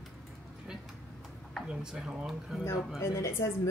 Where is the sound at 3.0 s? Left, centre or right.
Left.